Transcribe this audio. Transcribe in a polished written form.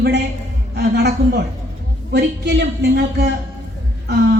ഇവിടെ നടക്കുമ്പോൾ ഒരിക്കലും നിങ്ങൾക്ക്.